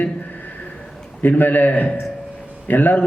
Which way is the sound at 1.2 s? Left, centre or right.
Left.